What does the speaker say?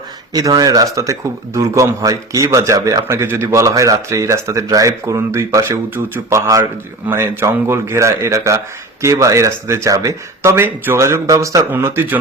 এই ধরনের রাস্তাতে খুব দুর্গম হয়, কেই বা যাবে? আপনাকে যদি বলা হয় রাত্রে এই রাস্তাতে ড্রাইভ করুন, দুই পাশে উঁচু উঁচু পাহাড়, মানে জঙ্গল ঘেরা এলাকা, কে বা এই রাস্তাতে যাবে? তবে যোগাযোগ ব্যবস্থার উন্নতির জন্য।